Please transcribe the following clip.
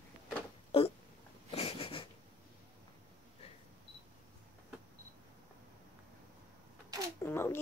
Ừ. Mau.